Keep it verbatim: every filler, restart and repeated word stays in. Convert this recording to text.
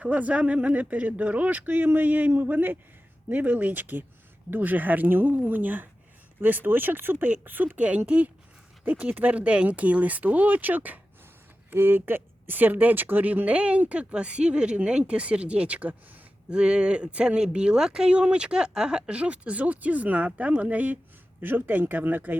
Глазами мене, перед дорожкою моєю, вони невеличкі, дуже гарнюня. Листочок цупи- цупкенький, такий тверденький листочок, е, ка- сердечко рівненьке, красиве рівненьке сердечко. З- Це не біла кайомочка, а жов- жовтізна. Там у неї жовтенька вона кайомочка.